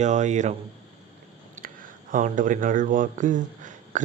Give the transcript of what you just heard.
ஆயிரம். ஆண்டவரின் அருள்வாக்கு.